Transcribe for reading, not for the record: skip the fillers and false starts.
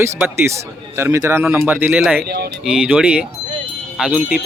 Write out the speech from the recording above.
32. तर मित्रांनो, नंबर दिलेला आहे. ही जोडी आहे अजून ती.